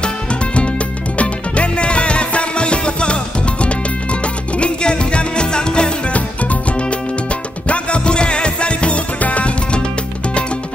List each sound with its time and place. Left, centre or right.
0.0 s music: left
6.1 s music: left